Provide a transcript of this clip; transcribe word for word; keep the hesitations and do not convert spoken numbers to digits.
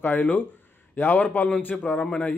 కాయలు యాభై రూపాయల నుంచి ప్రారంభమైనాయి.